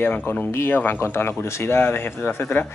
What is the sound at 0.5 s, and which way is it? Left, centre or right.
Speech, left.